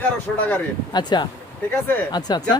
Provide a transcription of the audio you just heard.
1100 টাকা রেট। আচ্ছা, ঠিক আছে? আচ্ছা আচ্ছা।